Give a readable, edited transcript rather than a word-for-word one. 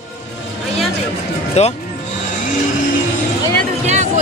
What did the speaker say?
અહીંયા નહીં. તો? અહીંયા તો ક્યાં?